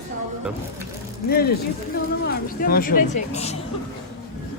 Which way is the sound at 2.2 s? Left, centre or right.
Left.